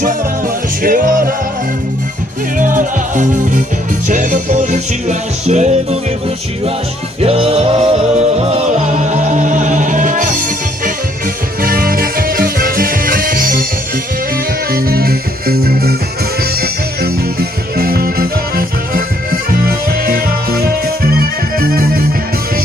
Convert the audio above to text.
Złamałaś, Jola, Jola, czemu porzuciłaś, czemu nie wróciłaś, Jola?